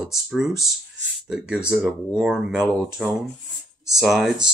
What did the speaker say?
Spruce that gives it a warm, mellow tone. Sides.